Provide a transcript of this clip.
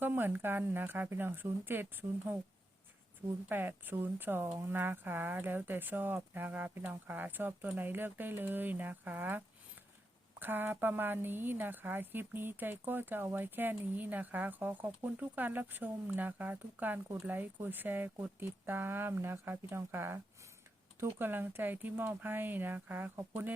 ก็เหมือนกันนะคะพี่น้อง07 06 08 02นะคะ แล้วแต่ชอบนะคะ พี่น้องคะชอบตัวไหนเลือกได้เลยนะคะ ค่ะประมาณนี้นะคะ คลิปนี้ใจก็จะเอาไว้แค่นี้นะคะ ขอขอบคุณทุกการรับชมนะคะ ทุกการกดไลค์กดแชร์กดติดตามนะคะ พี่น้องคะ ทุกกำลังใจที่มอบให้นะคะ ขอบคุณ